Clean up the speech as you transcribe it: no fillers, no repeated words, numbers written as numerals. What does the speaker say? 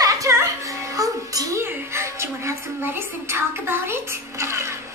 Matter? Oh dear. Do you want to have some lettuce and talk about it?